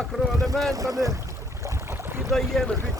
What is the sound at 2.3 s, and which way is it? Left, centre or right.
Speech, centre.